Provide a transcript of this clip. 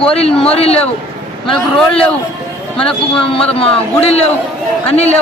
మోరీలు లేవు, మనకు రోడ్లు లేవు, మనకు గుడిలు లేవు, అన్నీ లేవు.